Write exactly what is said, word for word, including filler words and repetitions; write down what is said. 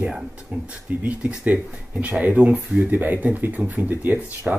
Und die wichtigste Entscheidung für die Weiterentwicklung findet jetzt statt.